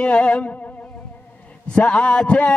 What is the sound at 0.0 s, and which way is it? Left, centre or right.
Music, centre.